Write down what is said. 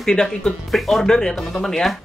Tidak ikut pre-order ya teman-teman ya.